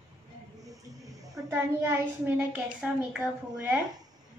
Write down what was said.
पता नहीं गाइस मेरा कैसा मेकअप हो रहा है।